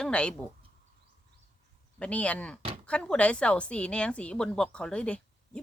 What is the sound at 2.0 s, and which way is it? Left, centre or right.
Speech, centre.